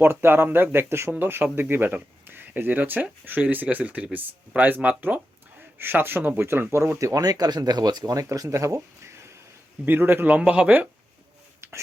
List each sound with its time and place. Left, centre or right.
0.0 s speech: right
8.1 s speech: right
9.8 s speech: right
11.6 s a sound: right